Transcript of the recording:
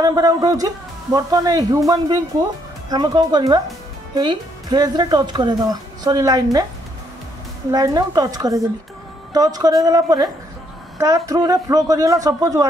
Ampere out ହେଉଛି। ବର୍ତ୍ତମାନ ଏଇ ହ୍ୟୁମାନ୍ ବିଙ୍ଗକୁ ଆମେ କ'ଣ କରିବା? ଏଇ ଫେଜ୍ରେ ଟଚ୍ କରେଇଦେବା, ସରି, ଲାଇନ୍ରେ ମୁଁ ଟଚ୍ କରେଇଦେଲି। ଟଚ୍ କରେଇଦେଲା ପରେ ତା ଥ୍ରୁରେ ଫ୍ଲୋ କରିଗଲା ସପୋଜ୍।